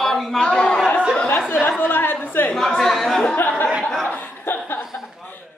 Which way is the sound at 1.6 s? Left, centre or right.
Left.